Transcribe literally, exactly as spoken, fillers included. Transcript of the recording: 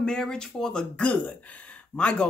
Marriage for the good. My goal.